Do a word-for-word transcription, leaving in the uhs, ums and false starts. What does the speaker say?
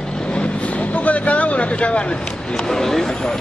Un poco de cada uno que llevarle.